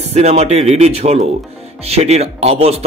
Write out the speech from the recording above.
সিনেমাটি রিলিজ হলো সেটির অবস্থা।